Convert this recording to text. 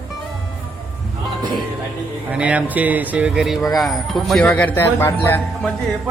आणि आमचे सेवेकरी बघा, खूप सेवा करतायत बाटल्या. म्हणजे हे.